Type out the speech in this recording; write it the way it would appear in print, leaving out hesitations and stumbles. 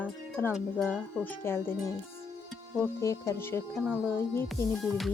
Kanalımıza hoş geldiniz. Ortaya Karışık kanalı yepyeni bir